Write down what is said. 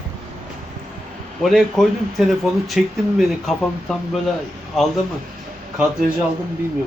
Oraya koydum telefonu, çektim beni, kafam tam böyle aldı mı? Kadrajı aldım bilmiyorum.